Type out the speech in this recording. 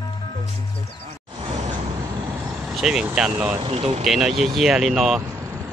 Tsheb Vias Cas los ntu kev no yiag yiag li no.